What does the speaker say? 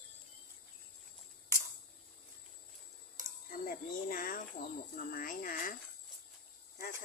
ทำแบบนี้นะห่อหมกหน่อไม้นะ ถ้า